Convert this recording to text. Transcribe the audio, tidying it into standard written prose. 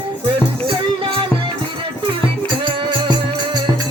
ஒரு சொல்லால விரட்டி விட்ட.